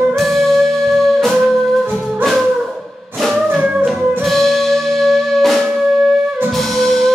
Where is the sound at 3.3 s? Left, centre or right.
Right.